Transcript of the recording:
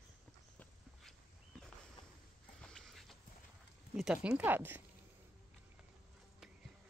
E tá fincado.